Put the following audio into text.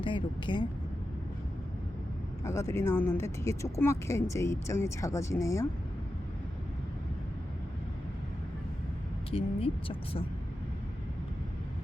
이렇게 아가들이 나왔는데 되게 조그맣게 이제 입장이 작아지네요. 긴잎 적선.